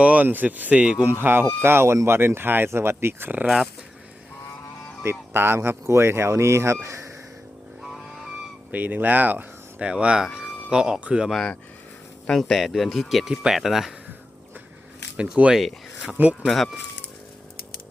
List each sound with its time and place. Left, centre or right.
0.0 s speech: right
1.2 s speech: right
5.0 s speech: right
7.8 s vehicle: centre
8.7 s speech: right
9.8 s speech: centre
11.3 s speech: centre
15.1 s speech: centre
16.1 s speech: right